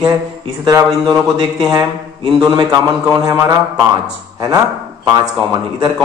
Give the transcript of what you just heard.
है। इसी तरह अब इन दोनों को देखते हैं, इन दोनों में कॉमन कौन है हमारा, 5 है ना, 5 कॉमन है। इधर।